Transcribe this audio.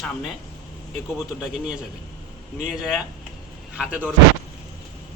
সামনে এই কবুতরটাকে নিয়ে যাবেন, নিয়ে যায় হাতে ধরবেন।